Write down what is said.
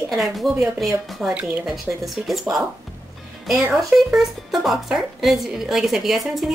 And I will be opening up Clawdeen eventually this week as well. And I'll show you first the box art. And like I said, if you guys haven't seen the